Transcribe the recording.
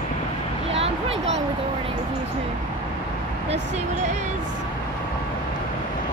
Yeah, I'm probably going with Aurigny with you two. Let's see what it is.